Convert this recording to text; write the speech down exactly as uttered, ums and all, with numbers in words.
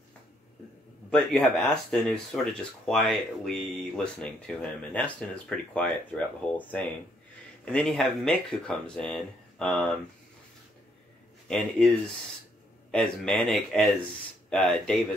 But you have Aston, who's sort of just quietly listening to him, and Aston is pretty quiet throughout the whole thing. And then you have Mick, who comes in, um, and is as manic as uh, Davis.